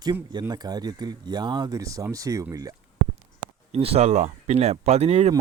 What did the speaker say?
എന്ന കാര്യത്തിൽ യാതൊരു സംശയവുമില്ല, ഇൻഷാല്ലാ. പിന്നെ 17.